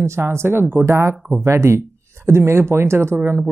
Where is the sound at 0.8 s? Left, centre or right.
Right.